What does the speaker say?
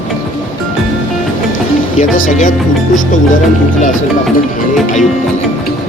याचं सगळ्यात उत्कृष्ट उदाहरण कुठलं असेल तर आपलं ठाणे आयुक्तालय.